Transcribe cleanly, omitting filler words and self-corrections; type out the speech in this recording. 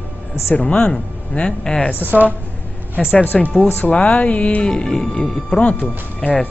Ser humano, né? Você só recebe seu impulso lá e pronto.